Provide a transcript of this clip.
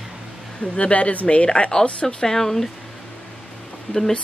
The bed is made. I also found the